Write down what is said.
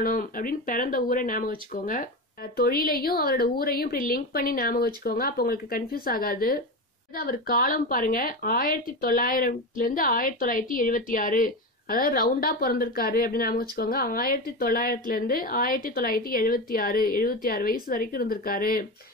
அப்படின்னு பிறந்த ஊரை ஞாபகம் வச்சுக்கோங்க. தொழிலையும் அவரோட ஊரையும் இப்படி லிங்க் பண்ணி ஞாபகம் வச்சுக்கோங்க, அப்போ உங்களுக்கு கன்ஃபியூஸ் ஆகாது. அவர் காலம் பாருங்க, 1900ல இருந்து 1976, அதாவது ரவுண்டா பிறந்திருக்காரு அப்படின்னு ஞாபகம் வச்சுக்கோங்க. 1900ல இருந்து 1976, 76 வயசு வரைக்கும் இருந்திருக்காரு.